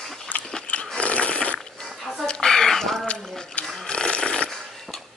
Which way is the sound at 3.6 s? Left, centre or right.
Centre.